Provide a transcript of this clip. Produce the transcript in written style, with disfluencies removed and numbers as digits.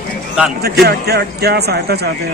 अच्छा, क्या क्या क्या सहायता चाहते हैं?